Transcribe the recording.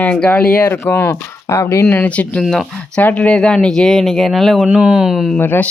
காலியாக இருக்கும் அப்படின்னு நினச்சிட்டு இருந்தோம். சாட்டர்டே தான் இன்றைக்கி. அதனால் ஒன்றும் ரஷ்.